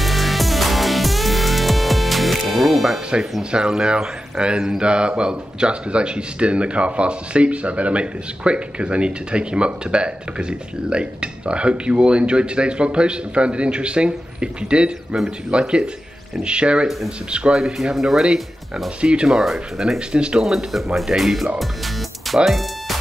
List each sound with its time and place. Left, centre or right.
0.0 s music: centre
3.5 s a man's voice: right
17.6 s speech: centre
18.9 s a man's voice: right
19.3 s speech: centre
20.1 s a man's voice: right
20.4 s speech: centre